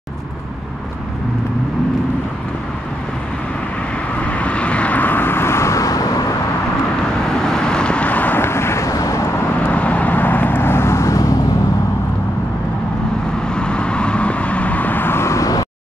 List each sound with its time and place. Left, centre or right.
4.2 s vehicle: centre; by 6.2 s left
7.4 s vehicle: centre; by 9.3 s left
9.7 s vehicle: centre; by 11.3 s left
13.5 s vehicle: centre; by 15.6 s left